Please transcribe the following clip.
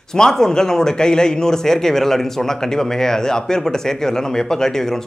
Smart போன்கள் நம்மளோட கையில் இன்னொரு செயற்கை விரல் அப்படின்னு சொன்னால் கண்டிப்பாக மிகையாது. அப்பேற்பட்ட செயற்கை விரலை நம்ம எப்போ கழட்டி வைக்கிறோம்னு.